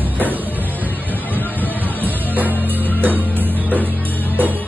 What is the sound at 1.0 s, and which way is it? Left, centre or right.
Music, left.